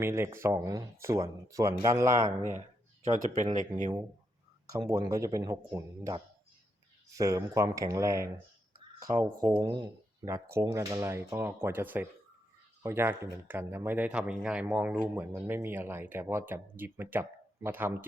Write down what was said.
มีเหล็กสองส่วน ส่วนด้านล่างเนี่ยก็จะเป็นเหล็กนิ้ว ข้างบนก็จะเป็นหกหุนดัด เสริมความแข็งแรง เข้าโค้งดัดโค้งดัดอะไรก็กว่าจะเสร็จ ก็ยากอยู่เหมือนกันนะไม่ได้ทำง่ายๆมองดูเหมือนมันไม่มีอะไร แต่พอจับหยิบมาจับมาทำ